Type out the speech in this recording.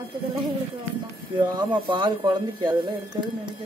இதெல்லாம் எங்களுக்கு வேண்டாம். ஆமா, பால் குழந்தைக்கு அதெல்லாம் இருக்காதுன்னு நினைக்கிறேன்.